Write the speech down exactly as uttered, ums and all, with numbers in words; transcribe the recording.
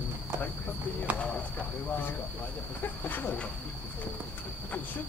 体育館的にはあれは。